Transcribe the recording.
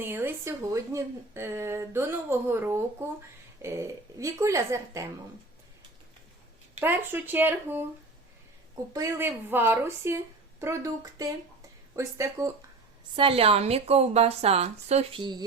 Сьогодні до Нового року Вікуля з Артемом. В першу чергу купили в Варусі продукти. Ось таку салямі, ковбаса Софії.